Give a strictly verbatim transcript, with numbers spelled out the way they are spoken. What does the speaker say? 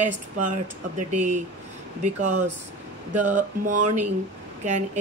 Best part of the day because the morning can.